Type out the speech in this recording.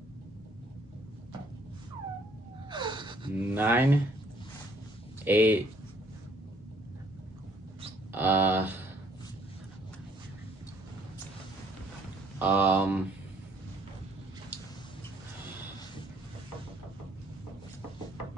9, 8,